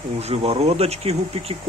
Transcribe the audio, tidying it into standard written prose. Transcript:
У живородочки гуппики.